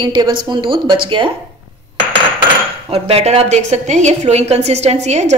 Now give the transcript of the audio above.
3 tablespoon दूध बच गया है। और बैटर आप देख सकते हैं ये फ्लोइंग कंसिस्टेंसी है। जब